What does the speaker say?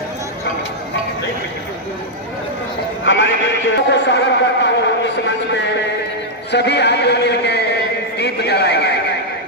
हमारे बीच को स्वागत करता हूँ। इस मंच पे सभी आदमी मिलकर दीप जलाएंगे।